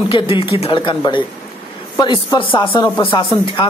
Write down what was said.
उनके दिल की धड़कन बढ़े। पर इस पर शासन और प्रशासन ध्यान।